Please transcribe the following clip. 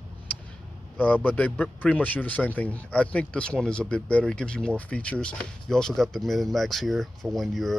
But they pretty much do the same thing. I think this one is a bit better. It gives you more features. You also got the min and max here for when you're